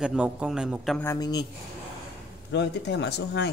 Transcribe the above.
Gạch 1 con này 120.000. Rồi tiếp theo mã số 2.